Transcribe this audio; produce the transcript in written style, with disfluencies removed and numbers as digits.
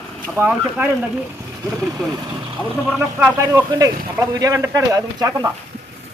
അപ്പോൾ ആവശ്യക്കാരുണ്ടെങ്കിൽ ഇവിടെ വിളിച്ചോളി. അവിടുന്ന് പുറത്തൊക്കെ ആൾക്കാർ നോക്കുന്നുണ്ട്, നമ്മളെ വീഡിയോ കണ്ടിട്ടാണ്. അത് വിളിച്ചാക്കണ്ട.